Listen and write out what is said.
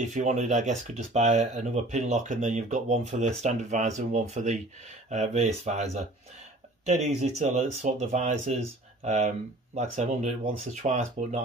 If you wanted, I guess, could just buy another Pinlock and then you've got one for the standard visor and one for the race visor. Dead easy to swap the visors. Like I said, I've only done it once or twice, but not